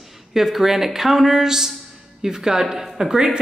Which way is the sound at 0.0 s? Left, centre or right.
Centre.